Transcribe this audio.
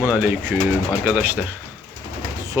Aleyküm arkadaşlar.